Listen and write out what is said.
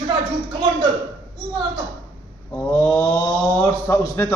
झूठ कमंडल वो वाला तो। और उसने।